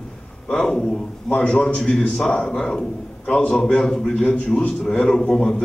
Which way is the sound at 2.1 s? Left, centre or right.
Centre.